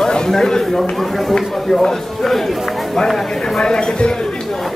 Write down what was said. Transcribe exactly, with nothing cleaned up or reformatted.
危ないですよ、みこしが通りますよ。前開けて、前開けて。